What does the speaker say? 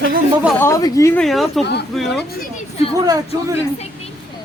Tamam baba abi giyme ya topukluyu. Spor ayakkabı verin. Yüksek değil ki.